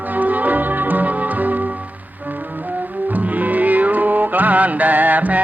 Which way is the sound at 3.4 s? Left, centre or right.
Right.